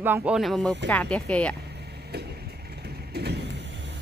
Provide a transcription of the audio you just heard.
បងប្អូនអ្នកមកមើលផ្កាផ្ទះគេ។